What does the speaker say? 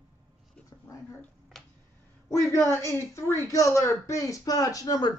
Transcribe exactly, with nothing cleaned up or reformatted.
Reinhart. We've got a three-color base patch number